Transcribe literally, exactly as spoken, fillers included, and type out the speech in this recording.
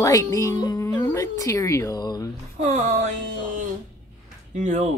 Lightning materials. Hi. No.